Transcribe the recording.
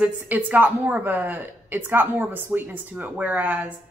It's got more of a sweetness to it, whereas